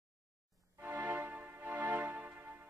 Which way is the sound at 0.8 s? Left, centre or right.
Right.